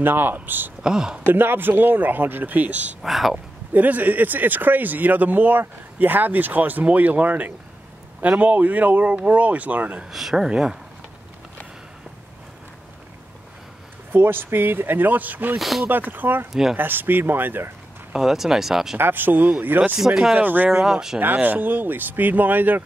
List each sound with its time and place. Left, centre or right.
0.0 s speech: right
0.8 s speech: centre
1.2 s speech: right
3.0 s speech: centre
3.7 s speech: right
10.1 s speech: centre
14.1 s speech: right
15.6 s speech: centre
15.9 s speech: right
18.1 s speech: centre
18.9 s speech: right
20.7 s speech: centre
21.2 s speech: right